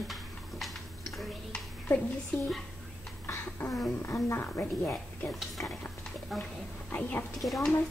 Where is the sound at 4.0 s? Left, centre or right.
Left.